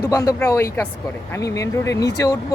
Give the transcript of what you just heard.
বান্ধবরাও এই কাজ করে। আমি মেন রোডের নিচে উঠবো।